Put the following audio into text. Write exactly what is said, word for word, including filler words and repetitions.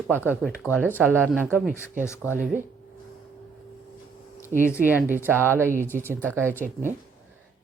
పక్కకు పెట్టుకోవాలి. చల్లారినాక మిక్సీకి వేసుకోవాలి. ఇవి ఈజీ అండి, చాలా ఈజీ చింతకాయ చట్నీ.